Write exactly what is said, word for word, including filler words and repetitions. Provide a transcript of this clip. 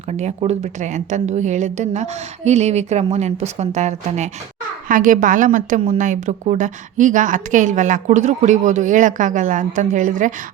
ಅನ್ಕೊಂಡ್ಯಾ ಕುಡಿದ್ಬಿಟ್ರೆ ಅಂತಂದು ಹೇಳಿದ್ದನ್ನು ಇಲ್ಲಿ ವಿಕ್ರಮು ನೆನಪಿಸ್ಕೊತಾ ಇರ್ತಾನೆ. ಹಾಗೆ ಬಾಲ ಮತ್ತು ಮುನ್ನ ಇಬ್ಬರು ಕೂಡ ಈಗ ಅತ್ತಿಗೆ ಇಲ್ವಲ್ಲ, ಕುಡಿದ್ರೂ ಕುಡಿಬೋದು, ಹೇಳೋಕ್ಕಾಗಲ್ಲ ಅಂತಂದು ಹೇಳಿದ್ರೆ.